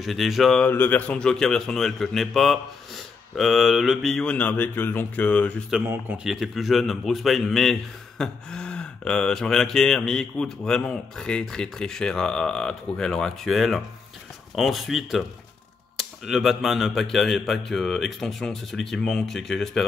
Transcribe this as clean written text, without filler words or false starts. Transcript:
J'ai déjà le version de Joker, version Noël que je n'ai pas. Le Biyun avec donc justement quand il était plus jeune, Bruce Wayne, mais j'aimerais l'acquérir, mais il coûte vraiment très très très cher à trouver à l'heure actuelle. Ensuite, le Batman pack extension, c'est celui qui me manque et que j'espère.